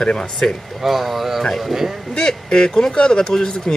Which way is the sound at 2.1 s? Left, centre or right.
Left.